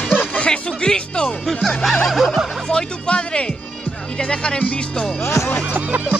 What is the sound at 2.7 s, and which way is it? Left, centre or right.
Speech, left.